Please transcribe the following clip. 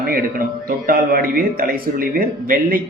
எடுக்கணும். தொட்டால் வாடி வேர், தலை சுருளி வேர், வெள்ளை.